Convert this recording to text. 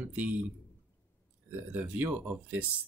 The view of this